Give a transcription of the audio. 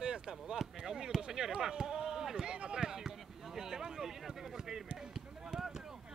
Ya estamos, va. Venga, un minuto, señores, va. Un minuto, atrás, sí. Si Esteban no viene, no tengo por qué irme.